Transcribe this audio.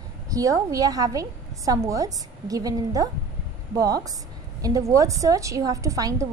Here we are having some words given in the box. In the word search, you have to find the